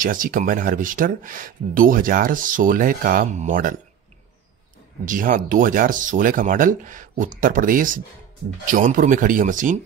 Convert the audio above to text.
86 combine harvester 2016 का model. जी हाँ, 2016 का मॉडल, उत्तर प्रदेश जौनपुर में खड़ी है मशीन।